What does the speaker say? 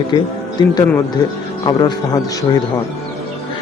থেকে 3টার মধ্যে আবরার ফাহাদ শহীদ হন।